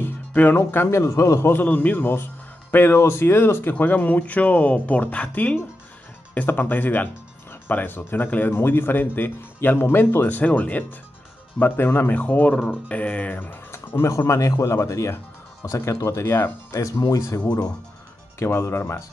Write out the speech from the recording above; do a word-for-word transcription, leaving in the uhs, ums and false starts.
Pero no cambian los juegos, los juegos son los mismos. Pero si eres de los que juega mucho portátil, esta pantalla es ideal para eso. Tiene una calidad muy diferente y al momento de ser O L E D va a tener una mejor, eh, un mejor manejo de la batería. O sea que tu batería es muy seguro que va a durar más.